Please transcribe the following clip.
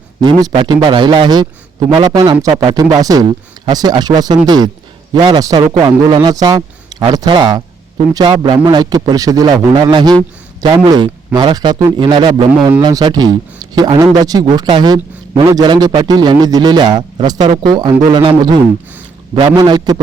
नेहमीच पाठिंबा राहिला आहे, तुम्हाला पण आमचा पाठिंबा असेल असे आश्वासन देत या रस्ता रोको आंदोलनाचा अडथळा तुमच्या ब्राह्मण ऐक्य परिषदेला होणार नाही. त्यामुळे महाराष्ट्रातून येणाऱ्या ब्रह्मबंधनांसाठी ही आनंदाची गोष्ट आहे. मनोज जरांगे पाटील यांनी दिलेल्या रस्ता रोको आंदोलनामधून ब्राह्मण ऐक्य.